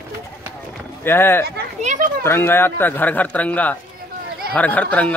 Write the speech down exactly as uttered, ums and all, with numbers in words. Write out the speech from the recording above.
यह तिरंगा यात्रा घर घर तिरंगा, हर घर तिरंगा।